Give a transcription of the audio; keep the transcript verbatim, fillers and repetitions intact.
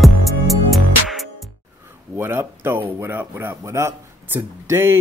What up, though? What up, what up, what up? Today